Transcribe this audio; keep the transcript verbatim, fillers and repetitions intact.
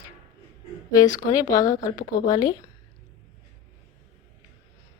వేసుకొని బాగా కలుపుకోవాలి.